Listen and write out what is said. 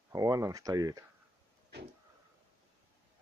Вон он стоит.